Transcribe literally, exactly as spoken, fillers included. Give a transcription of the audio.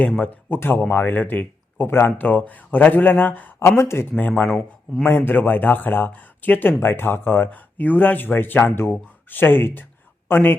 જહેમત ઉઠાવવામાં આવેલ હતી. ઉપરાંત રાજુલાના આમંત્રિત મહેમાનો મહેન્દ્રભાઈ ધાખડા, ચેતનભાઈ ઠાકર, યુવરાજભાઈ ચાંદુ સહિત અનેક.